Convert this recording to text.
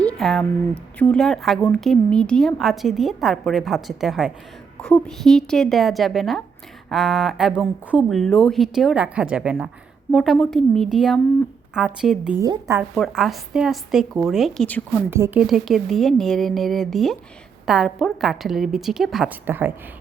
চুলার আগুনকে মিডিয়াম আঁচে দিয়ে তারপরে ভাজতে হয়। খুব হিটে দেওয়া যাবে না এবং খুব লো হিটেও রাখা যাবে না। মোটামুটি মিডিয়াম আঁচে দিয়ে তারপর আস্তে আস্তে করে কিছুক্ষণ ঢেকে ঢেকে দিয়ে নেড়ে নেড়ে দিয়ে তারপর কাঁঠালের বিচিকে ভাজতে হয়।